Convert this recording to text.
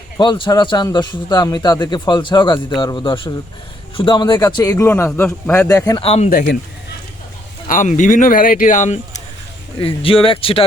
ফল ছাড়া চান দর্শক শ্রোতা, আমি তাদেরকে ফল ছাড়াও গাছ দিতে পারবো। দর্শক, শুধু আমাদের কাছে এগুলো না, ভাইয়া দেখেন আম, দেখেন আম, বিভিন্ন ভ্যারাইটির আম, জিও ব্যাগ ছিটা।